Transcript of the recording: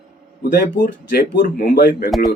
Udaipur, Jaipur, Mumbai, Bengaluru.